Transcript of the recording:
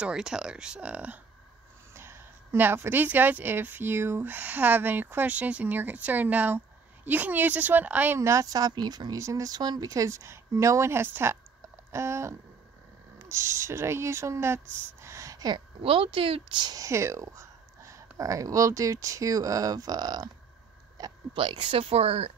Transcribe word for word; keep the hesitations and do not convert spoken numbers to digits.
Storytellers. Uh, now for these guys, if you have any questions and you're concerned now, you can use this one. I am not stopping you from using this one because no one has ta- uh, should I use one that's here? We'll do two. All right, we'll do two of uh, Blake. So for